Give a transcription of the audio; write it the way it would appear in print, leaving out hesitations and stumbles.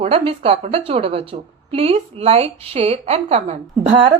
కూడా మిస్ కాకుండా చూడవచ్చు. Please like, share and comment. Bharat.